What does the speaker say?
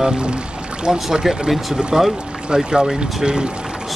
Once I get them into the boat, they go into